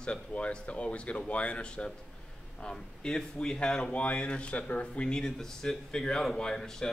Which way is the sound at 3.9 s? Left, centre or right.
Left.